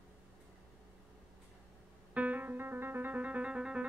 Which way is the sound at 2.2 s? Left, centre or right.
Right.